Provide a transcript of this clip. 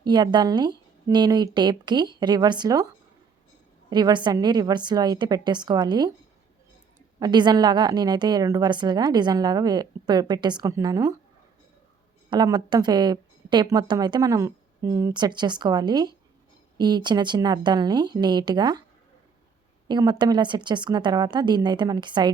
ఈ అద్దాలని నేను ఈ టేప్కి రివర్స్ అండి, రివర్స్లో అయితే పెట్టేసుకోవాలి. డిజైన్ లాగా నేనైతే రెండు వరుసలుగా డిజైన్ లాగా పెట్టేసుకుంటున్నాను. అలా మొత్తం టేప్ మొత్తం అయితే మనం సెట్ చేసుకోవాలి ఈ చిన్న చిన్న అద్దాలని నీట్గా. ఇక మొత్తం ఇలా సెట్ చేసుకున్న తర్వాత దీన్ని అయితే మనకి సైడ్.